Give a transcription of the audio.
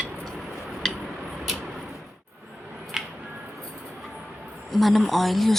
మనం oil use.